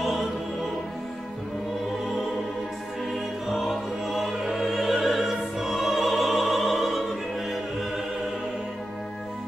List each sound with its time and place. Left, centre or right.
0.0 s music: centre
3.1 s music: centre